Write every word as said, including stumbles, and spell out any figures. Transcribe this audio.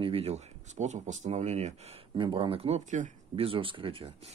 Не видел способ восстановления мембраны кнопки без ее вскрытия.